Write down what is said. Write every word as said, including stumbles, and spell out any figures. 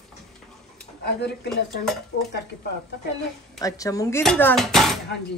अदरक लहसुन वो करके पाता पहले। अच्छा, मूंगी की दाल। हाँ जी।